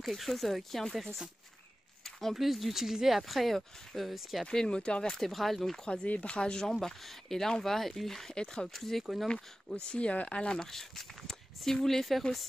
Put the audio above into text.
Quelque chose qui est intéressant. En plus d'utiliser après ce qui est appelé le moteur vertébral, donc croisé bras, jambes, et là on va être plus économe aussi à la marche. Si vous voulez faire aussi